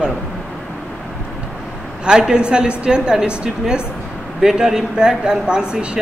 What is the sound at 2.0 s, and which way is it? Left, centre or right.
A man's voice, centre.